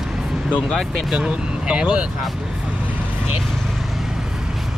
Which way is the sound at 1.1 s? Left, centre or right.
Right.